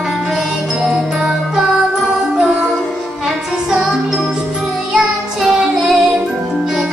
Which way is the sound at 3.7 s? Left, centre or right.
Centre.